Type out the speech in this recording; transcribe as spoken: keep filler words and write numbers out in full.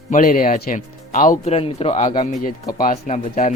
મળી રહ્યા છે. આ ઉપરાંત મિત્રો, આગામી જે કપાસના બજાર.